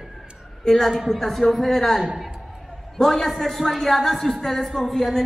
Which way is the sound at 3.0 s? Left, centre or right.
Centre.